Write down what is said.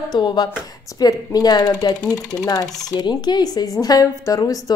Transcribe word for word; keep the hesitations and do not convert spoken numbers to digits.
Готово. Теперь меняем опять нитки на серенькие и соединяем вторую сторону.